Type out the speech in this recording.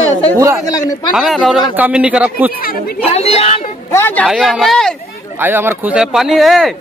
पूरा हमें रौरे कमी नहीं करब कुछ। आयो हमार खुश है पानी है।